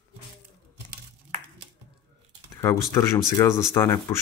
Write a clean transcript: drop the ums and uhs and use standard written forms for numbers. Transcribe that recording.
Така го стържим сега, за да стане почти.